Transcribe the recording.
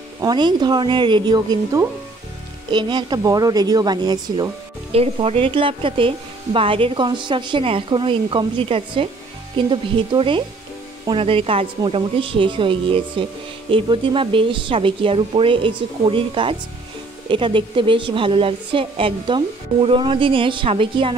অনেক ধরনের রেডিও কিন্তু এনে একটা বড় রেডিও বানিয়েছিল। এর পরের ক্লাবটাতে বাইরের কনস্ট্রাকশন এখনও ইনকমপ্লিট আছে, কিন্তু ভেতরে ওনাদের কাজ মোটামুটি শেষ হয়ে গিয়েছে। এই প্রতিমা বেশ সাবেকি, আর উপরে এই যে কড়ির কাজ, এটা দেখতে বেশ ভালো লাগছে, একদম পুরোনো দিনের সাবেকি।